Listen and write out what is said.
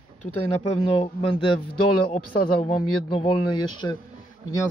Tutaj na pewno będę w dole obsadzał, mam jedno wolne jeszcze gniazdo.